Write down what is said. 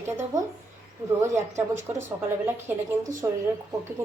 রেখে দেবো। রোজ এক চামচ করে সকালবেলা খেলে কিন্তু শরীরের পক্ষে।